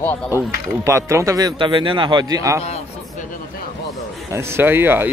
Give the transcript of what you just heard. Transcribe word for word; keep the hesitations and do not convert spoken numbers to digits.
O, o patrão tá, tá vendendo a rodinha. Ah. Tá vendendo até a roda hoje. É isso aí, ó.